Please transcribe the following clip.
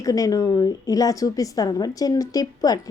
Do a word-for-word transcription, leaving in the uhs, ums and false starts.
నేను ఇలా చూపిస్తాను అనమాట, చిన్న టిప్ అట్లా.